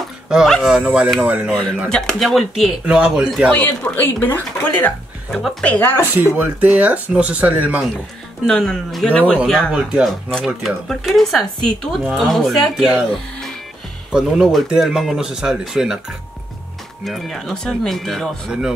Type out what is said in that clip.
Ah, no vale, no vale, no vale, no vale. Ya volteé. No has volteado. Oye, ¿verdad? ¿Cuál era? Te voy a pegar. Si volteas, no se sale el mango. No, no, no, yo no he volteado. No has volteado, no has volteado. ¿Por qué eres así? Tú, no como sea que... Cuando uno voltea, el mango no se sale, suena. Ya, no seas mentiroso.